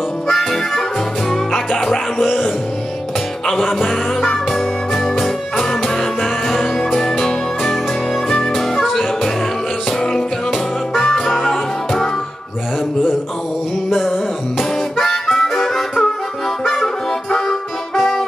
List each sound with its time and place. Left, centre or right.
1.3 s music: centre
11.0 s music: centre
11.2 s music: centre
13.8 s music: centre
14.6 s harmonica: centre
16.6 s music: centre